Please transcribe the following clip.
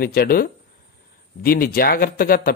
ఇచ్చాడు. దీన్ని జాగ్రత్తగా.